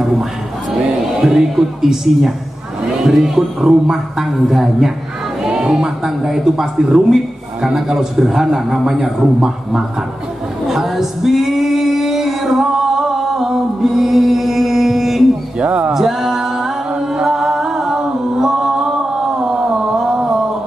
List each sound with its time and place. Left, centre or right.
0.0 s music: centre
1.2 s a man's voice: centre
5.4 s a man's voice: centre
10.7 s female singing: centre
15.6 s speech: right
15.9 s music: centre
20.0 s a sound: centre